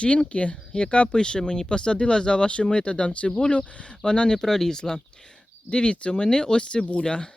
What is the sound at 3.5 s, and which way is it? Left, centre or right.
Speech, left.